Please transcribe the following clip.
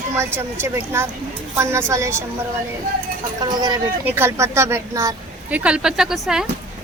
तुम्हाला चमचे भेटणार, 50वाले, 100वाले, पक्कड वगैरे भेटणार. हे खलबत्ता भेटणार. हे खलबत्ता कसं आहे?